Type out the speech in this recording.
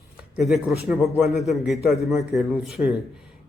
કે જે કૃષ્ણ ભગવાને જેમ ગીતાજીમાં કહેલું છે.